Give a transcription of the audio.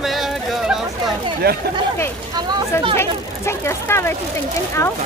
I got a lot of stuff. Yeah. Okay. So take your stuff and take out.